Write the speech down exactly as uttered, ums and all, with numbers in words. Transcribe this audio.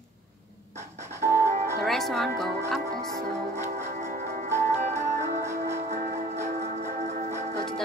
The red one go up also. Go to the